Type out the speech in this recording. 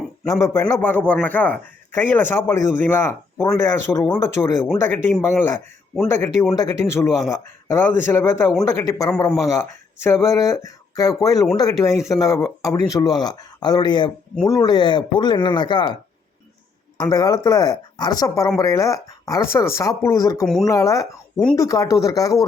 நம்ம இப்போ என்ன பார்க்க போகிறோம்னாக்கா, கையில் சாப்பாடு இருக்குது பார்த்தீங்களா, உருண்டையாக சோறு, உருண்டைச்சோறு, உண்டை கட்டிம்பாங்கள்ல, உண்டை கட்டி உண்டை கட்டின்னு சொல்லுவாங்க. அதாவது சில பேர்த்த உண்டை கட்டி பரம்பரம்பாங்க, சில பேர் கோயிலில் உண்டை கட்டி வாங்கி தந்தாங்க அப்படின்னு சொல்லுவாங்க. அதனுடைய முழுடைய பொருள் என்னன்னாக்கா, அந்த காலத்தில் அரச பரம்பரையில் அரசர் சாப்பிடுவதற்கு முன்னால் உண்டு காட்டுவதற்காக ஒரு.